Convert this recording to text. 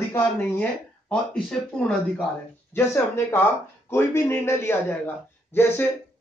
अधिकार नहीं है और इसे पूर्ण अधिकार है। जैसे हमने कहा कोई भी निर्णय लिया जाएगा, जैसे।